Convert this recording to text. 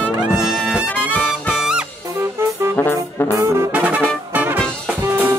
(no speech)